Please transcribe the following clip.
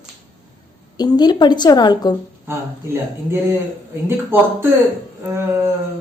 ഇന്ത്യയിൽ പഠിച്ച ഒരാൾക്കും? ആ, ഇല്ല, ഇന്ത്യക്ക് പുറത്ത്.